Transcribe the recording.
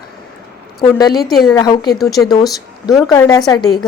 कुंडलीतील राहू केतूचे दोष दूर करण्यासाठी.